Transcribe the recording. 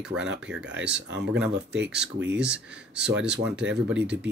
Run up here, guys. We're gonna have a fake squeeze. So I just want everybody to be